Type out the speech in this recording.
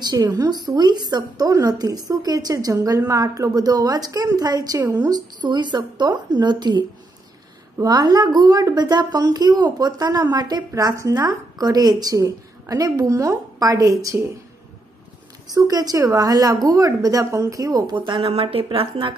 છે? હું સૂઈ શકતો નથી. શું કે છે? જંગલમાં આટલો બધો અવાજ કેમ થાય છે? હું સૂઈ શકતો નથી. વહાલા ઘુવડ બધા પંખીઓ પોતાના માટે પ્રાર્થના કરે છે અને બૂમો પાડે છે. શું કે છે? વહાલા ઘુવડ બધા પંખીઓ પોતાના માટે પ્રાર્થના.